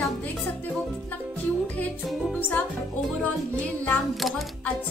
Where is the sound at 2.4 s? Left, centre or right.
Left.